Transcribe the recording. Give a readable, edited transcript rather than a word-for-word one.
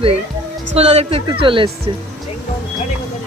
সোজা দেখতে দেখতে চলে এসছে।